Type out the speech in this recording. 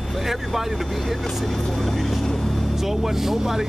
For everybody to be in the city for it to be destroyed. So it wasn't nobody.